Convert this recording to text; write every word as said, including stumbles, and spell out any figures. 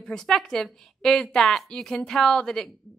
Perspective is that you can tell that it